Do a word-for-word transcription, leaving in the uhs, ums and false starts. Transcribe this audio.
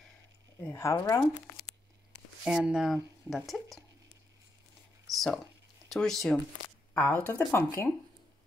uh, HowlRound, and uh, that's it. So to resume, out of the pumpkin.